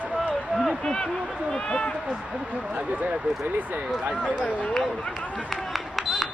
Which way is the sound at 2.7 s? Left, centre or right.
Right.